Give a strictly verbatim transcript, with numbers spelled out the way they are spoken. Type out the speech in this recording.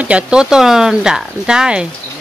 Cho tôi tôi đã ra.